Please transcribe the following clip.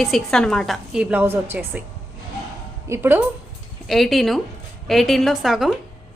6 అనమాట ఈ బ్లౌజ్ వచ్చేసి. ఇప్పుడు 18లో సగం.